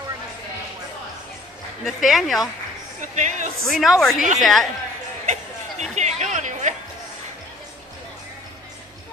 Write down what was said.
Nathaniel. We know where he's at. He can't go anywhere.